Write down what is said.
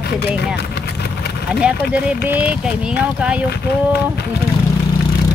Sige nga. Ani ako diri be, kay mingaw kaayo ko.